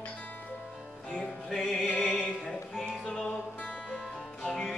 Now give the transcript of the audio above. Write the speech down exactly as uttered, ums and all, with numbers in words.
If you play, can it please the Lord? You.